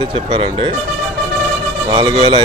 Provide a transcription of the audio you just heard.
చెప్పారండి. 4,000.